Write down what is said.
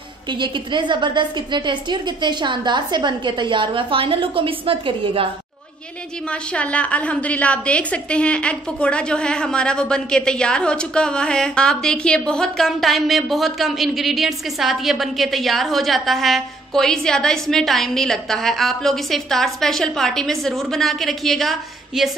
कि ये कितने ज़बरदस्त, कितने टेस्टी और कितने शानदार से बन के तैयार हुआ है। फाइनल लुक को मिस मत करिएगा। तो ये लें जी, माशाअल्लाह अल्हम्दुलिल्लाह, आप देख सकते हैं एग पकौड़ा जो है हमारा वो बन के तैयार हो चुका हुआ है। आप देखिए बहुत कम टाइम में बहुत कम इंग्रेडिएंट्स के साथ ये बन के तैयार हो जाता है, कोई ज़्यादा इसमें टाइम नहीं लगता है। आप लोग इसे इफ्तार स्पेशल पार्टी में ज़रूर बना के रखिएगा। ये।